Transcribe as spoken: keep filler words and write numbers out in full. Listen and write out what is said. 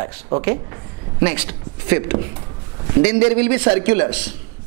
Okay. Next, fifth. Then there will be circulars.